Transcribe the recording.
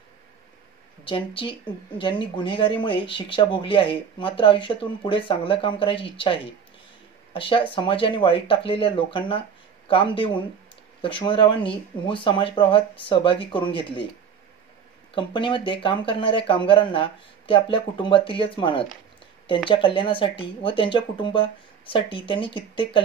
ज्यांनी गुन्हेगारीमुळे शिक्षा भोगली आहे, मात्र आयुष्यातून पुढे चांगलं काम करायची इच्छा आहे, अशा समाजाने वाळीत टाकलेल्या लोकांना काम देऊन लक्ष्मणरावांनी मूळ समाजप्रवाहात सहभागी करून घेतले. कंपनीमध्ये काम करणाऱ्या कामगारांना ते आपल्या कुटुंबातीलच मानत. त्यांच्या कल्याणासाठी व त्यांच्या कुटुंबासाठी त्यांनी कित्येक.